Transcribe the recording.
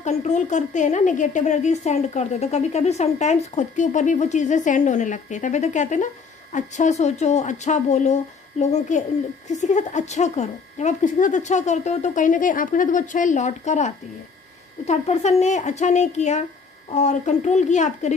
Control करते हैं ना, negative energy send करते हो, तो कभी कभी समटाइम्स खुद के ऊपर भी वो चीज़ें सेंड होने लगती है। तभी तो कहते हैं ना, अच्छा सोचो, अच्छा बोलो, लोगों के किसी के साथ अच्छा करो। जब आप किसी के साथ अच्छा करते हो तो कहीं ना कहीं आपके साथ वो अच्छा लौट कर आती है। तो थर्ड पर्सन ने अच्छा नहीं किया और कंट्रोल किया आपके।